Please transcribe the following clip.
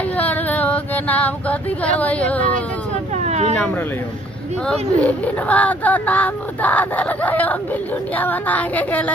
करबै ओके नाम कथी करबै? की नाम रहलै? विपिनवा तो नाम उठा देलकै, हम बिल्डुनिया बना के गेलै।